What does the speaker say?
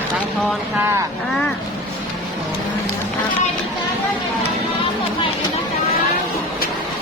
ตังทอนค่ะ อ่า นะคะ